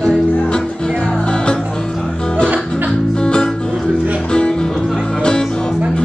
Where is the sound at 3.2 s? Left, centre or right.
Left.